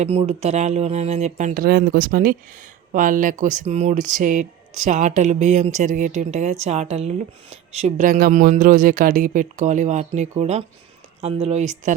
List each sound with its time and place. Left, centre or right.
0.0 s speech: right